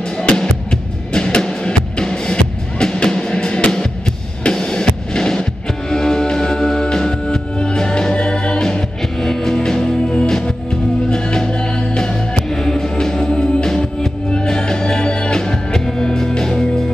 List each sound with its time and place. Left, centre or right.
0.2 s music: centre